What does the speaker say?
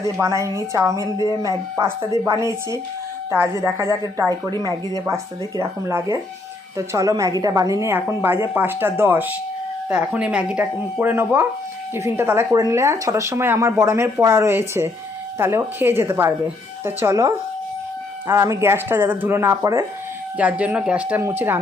দিয়ে বানাইনি, চাউমিন দিয়ে পাস্তা দিয়ে বানিয়েছি। তা আজকে দেখা যাক, ট্রাই করি ম্যাগি দিয়ে পাস্তা দিয়ে কীরকম লাগে। তো চলো ম্যাগিটা বানিয়ে নিই। এখন বাজে 5:10। তা এখন এই ম্যাগিটা করে নেবো। টিফিনটা তাহলে করে নিলে 6টার সময় আমার বড় মেয়ের পড়া রয়েছে, তাহলে ও খেয়ে যেতে পারবে। তো চলো, আর আমি গ্যাসটা যাতে ধুলো না পড়ে যার জন্য গ্যাসটা মুছে রান্না।